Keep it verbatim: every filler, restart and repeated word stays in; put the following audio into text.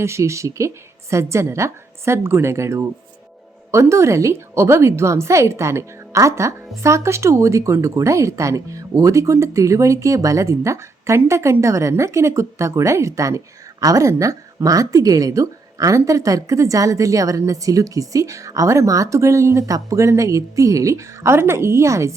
ಶೀರ್ಷಿಕೆ ಸಜ್ಜನರ ಸದ್ಗುಣಗಳು. ಒಂದೂರಲ್ಲಿ ಒಬ್ಬ ವಿದ್ವಾಂಸ ಇರ್ತಾನೆ. ಆತ ಸಾಕಷ್ಟು ಓದಿಕೊಂಡು ಕೂಡ ಇರ್ತಾನೆ. ಓದಿಕೊಂಡ ತಿಳುವಳಿಕೆಯ ಬಲದಿಂದ ಕಂಡ ಕಂಡವರನ್ನ ಕೆಣಕುತ್ತಾ ಕೂಡ ಇರ್ತಾನೆ. ಅವರನ್ನ ಮಾತಿಗೆಳೆದು ಆನಂತರ ತರ್ಕದ ಜಾಲದಲ್ಲಿ ಅವರನ್ನ ಸಿಲುಕಿಸಿ, ಅವರ ಮಾತುಗಳಲ್ಲಿನ ತಪ್ಪುಗಳನ್ನ ಎತ್ತಿ ಹೇಳಿ ಅವರನ್ನ ಹೀಯಾಳಿಸಿ.